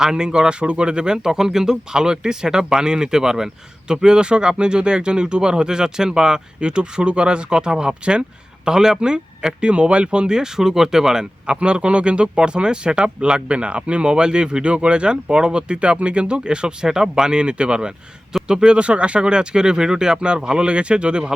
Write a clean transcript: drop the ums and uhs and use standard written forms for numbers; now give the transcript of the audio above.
Earning করা শুরু করে দেবেন, তখন কিন্তু ভালো একটি সেট বানিয়ে নিতে পারবেন। তো প্রিয় দর্শক, আপনি যদি একজন ইউটিউবার হতে চাচ্ছেন বা ইউটিউব শুরু করার কথা ভাবছেন, তাহলে আপনি একটি মোবাইল ফোন দিয়ে শুরু করতে পারেন। আপনার কোনো কিন্তু প্রথমে সেট লাগবে না, আপনি মোবাইল দিয়ে ভিডিও করে যান, পরবর্তীতে আপনি কিন্তু এসব সেট বানিয়ে নিতে পারবেন। তো প্রিয় দর্শক, আশা করি আজকের এই ভিডিওটি আপনার ভালো লেগেছে। যদি ভালো